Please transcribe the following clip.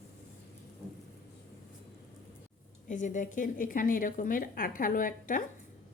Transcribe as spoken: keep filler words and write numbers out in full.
এই যে দেখেন, এখানে এরকমের আঠালো একটা।